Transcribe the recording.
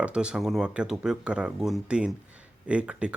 अर्थ सांगून वाक्यात उपयोग करा. गुण 3, 1 टीका.